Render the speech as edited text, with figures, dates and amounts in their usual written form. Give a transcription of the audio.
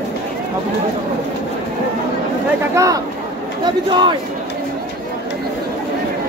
এই কাকা, বিজয়।